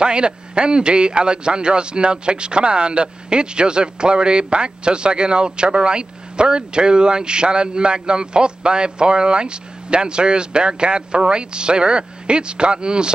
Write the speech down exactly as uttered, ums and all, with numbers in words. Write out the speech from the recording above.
And D. Alexandros now takes command. It's Joseph Clarity back to second, Ultra Bright. Third, two lengths, Shannon Magnum. Fourth by four lengths, Dancers Bearcat for Eight Saver. It's Cotton.